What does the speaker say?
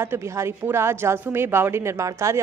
बिहारीपुरा जासू में बावड़ी निर्माण कार्य।